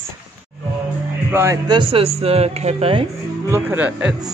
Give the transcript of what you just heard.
Right, this is the cafe. Look at it. It's